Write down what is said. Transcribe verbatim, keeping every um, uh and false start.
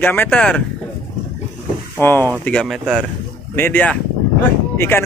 tiga meter. Oh, tiga meter. Ini dia. Ikan.